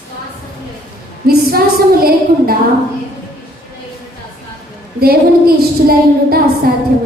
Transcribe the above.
విశ్వాసము లేకుండా దేవునికి ఇష్టులై ఉండుట అసాధ్యము.